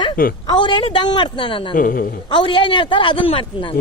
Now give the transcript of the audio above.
ಅವ್ರು ಹೇಳಿದ್ ಹಂಗ್ ಮಾಡ್ತೀನಿ ನಾನು. ಅವ್ರು ಏನ್ ಹೇಳ್ತಾರ ಅದನ್ನ ಮಾಡ್ತೀನಿ ನಾನು.